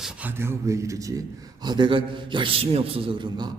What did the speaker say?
아, 내가 왜 이러지? 아, 내가 열심히 없어서 그런가?